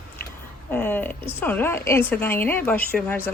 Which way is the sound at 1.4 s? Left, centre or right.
Centre.